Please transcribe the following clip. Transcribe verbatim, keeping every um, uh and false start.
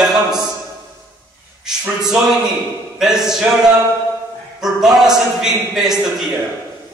Khams. Shfrytëzojini pesë gjëra përpara se të vinë pesë të tjera.